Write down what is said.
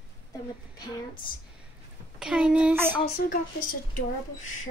Then with the pants. Kindness. I also got this adorable shirt.